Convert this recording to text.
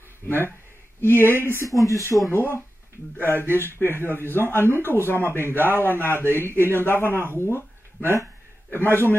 Né? E ele se condicionou, desde que perdeu a visão, a nunca usar uma bengala, nada. Ele andava na rua, né? Mais ou menos.